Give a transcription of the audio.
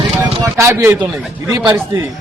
Copy అవుతున్నాయి. ఇది పరిస్థితి.